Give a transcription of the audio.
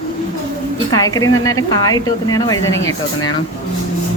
ഈ കായക്കറി എന്ന് പറഞ്ഞാൽ കായിട്ട് വെക്കുന്നതാണോ വഴുതനങ്ങ ഇട്ട് വെക്കുന്നതാണോ?